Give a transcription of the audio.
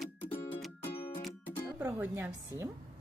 Доброго дня всім!